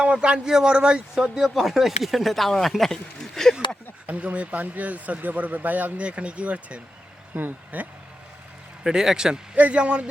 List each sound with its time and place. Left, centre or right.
0.0 s speech: right; by 3.5 s centre
4.0 s speech: right
6.1 s speech: right
7.3 s speech: right
8.8 s a man's voice: centre
9.6 s speech: right